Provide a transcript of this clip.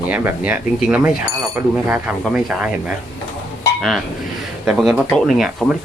เงี้ยแบบเนี้ยจริงๆแล้วไม่ช้าหรอกก็ดูแม่ค้าทำก็ไม่ช้าเห็นไหม แต่บังเอิญว่าโต๊ะหนึ่งอ่ะเขาไม่ได้